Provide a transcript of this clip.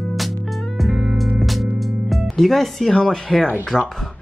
Do you guys see how much hair I drop?